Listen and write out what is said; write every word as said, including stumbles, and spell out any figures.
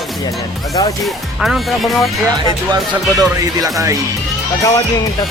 Yan, yan. Kagawad si, anong trabaho mo? Ah, Eduardo Salvador Edilakay. Kagawad yung.